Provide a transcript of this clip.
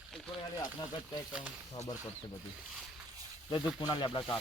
એક થોડી ખાલી હાથમાં કટ કઈ ખબર પડશે બધી. લે તું કુના લેબડા કાપ.